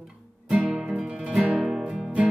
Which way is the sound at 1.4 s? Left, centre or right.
Right.